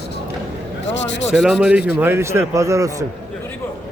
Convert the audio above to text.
Selamünaleyküm. Hayırlı işler, pazar olsun.